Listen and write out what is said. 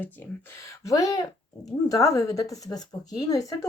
Житті. Ви, ну да, ви ведете себе спокійно, і це.